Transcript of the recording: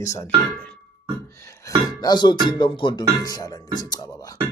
Isandleni. Nasothini lomkhonto ngihlala ngithi cha baba.